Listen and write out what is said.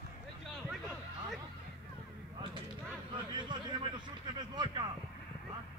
Izlazi, izlazi, nemoj da šutne bez bloka!